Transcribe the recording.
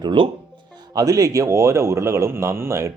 ഉള്ളൂ. അതിലേക്ക് ഓരോ ഉരുളകളും നന്നായിട്ട്.